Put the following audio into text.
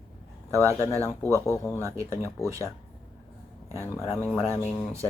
Tawagan na lang po ako kung nakita nyo po siya. Ayan, maraming maraming salamat.